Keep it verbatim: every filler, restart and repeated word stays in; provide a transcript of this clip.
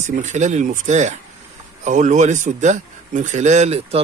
من خلال المفتاح اهو اللي هو الأسود ده، من خلال الطرف.